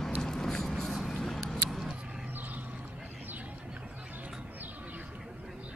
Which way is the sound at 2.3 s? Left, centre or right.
Right.